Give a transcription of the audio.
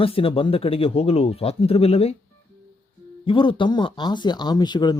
ಮನಸ್ಸಿನ ಬಂದ ಕಡೆಗೆ ಹೋಗಲು ಸ್ವಾತಂತ್ರ್ಯವಿಲ್ಲವೇ? ಇವರು ತಮ್ಮ ಆಸೆ ಆಮಿಷಗಳನ್ನು.